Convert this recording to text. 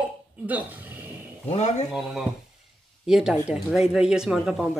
हूँ आ गया। No, no, no. ये टाइट है वही वही उस्मान का पाँव।